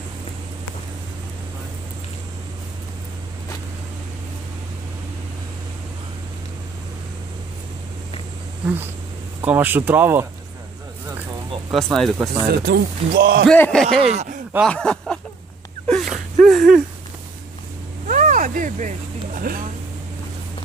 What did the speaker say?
Ko imaš tu travo? Ko si našel, ko si našel? Bej! A, daj bež, ti.